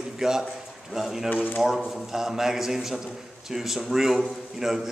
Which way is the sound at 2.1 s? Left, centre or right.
Centre.